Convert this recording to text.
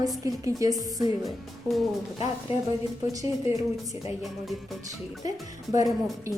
Скільки є сили. Фух, да, треба відпочити руці, даємо відпочити. Беремо в